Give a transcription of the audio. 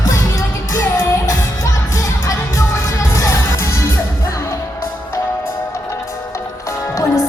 Play me like a game. Goddamn, I don't know what you're saying. You're right. Wanna